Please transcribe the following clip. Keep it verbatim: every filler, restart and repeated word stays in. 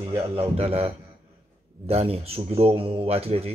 Ye Allahu taala dani sujudo mu waati le ti.